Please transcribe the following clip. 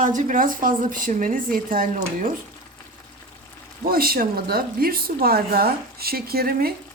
Sadece biraz fazla pişirmeniz yeterli oluyor. Bu aşamada bir su bardağı şekerimi